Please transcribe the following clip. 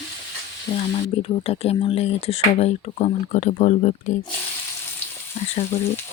তো আমার ভিডিওটা কেমন লেগেছে সবাই একটু কমেন্ট করে বলবে প্লিজ। আশা করি।